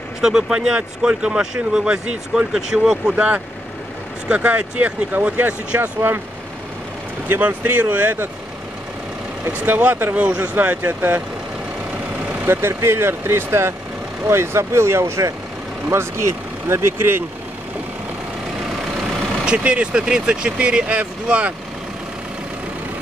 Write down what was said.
Чтобы понять, сколько машин вывозить, сколько чего, куда, какая техника. Вот я сейчас вам демонстрирую этот экскаватор, вы уже знаете, это Caterpillar 300... Ой, забыл я уже, мозги набекрень. 434 F2.